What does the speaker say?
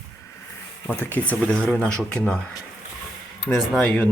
Отакий це буде герой нашого кіна. Не знаю.